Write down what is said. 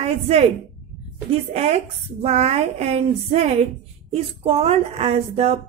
Z. This X, Y and Z is called as the